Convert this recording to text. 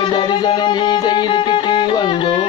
தரிசனமே செய்துக்கிட்டு வந்தோம்.